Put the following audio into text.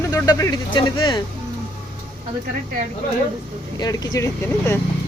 ದೊಡ್ಡ ಡಬ್ಬ ಹಿಡಿತೈತೇನು ಇದು? ಅದು ಕರೆಕ್ಟ್ 2 ಕೆಜಿ. 2 ಕೆಜಿ ಹಿಡಿತೇನೆ ಇದು.